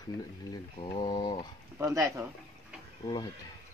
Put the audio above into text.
Nelen ko. Pam dai tho. Lo.